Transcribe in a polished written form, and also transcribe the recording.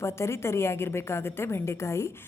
ತರಿ ತರಿಯಾಗಿರಬೇಕಾಗತ್ತೆ ಬೆಂಡೆಕಾಯಿ.